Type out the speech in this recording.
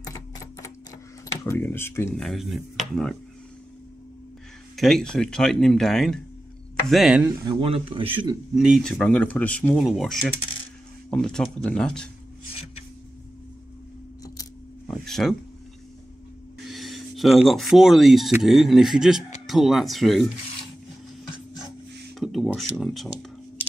Probably going to spin now, isn't it? Right. Okay, so tighten him down. Then I want to put, I shouldn't need to, but I'm going to put a smaller washer on the top of the nut, like so. So I've got four of these to do, and if you just pull that through, put the washer on top.